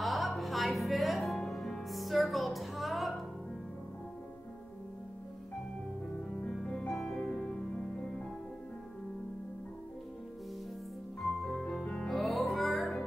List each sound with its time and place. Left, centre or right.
0.0 s music: centre
6.5 s music: centre
11.2 s music: centre
11.8 s music: left
12.1 s music: centre